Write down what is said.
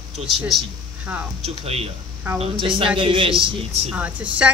做清洗，好就可以了。好，我们这3个月洗一次。啊，这三。